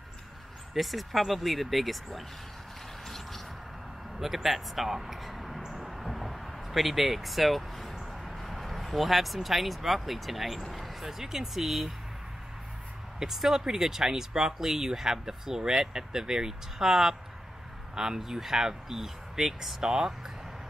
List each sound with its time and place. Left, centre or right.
0.7 s speech: centre
4.2 s speech: centre
5.8 s a sound: centre
8.1 s speech: centre
13.2 s speech: centre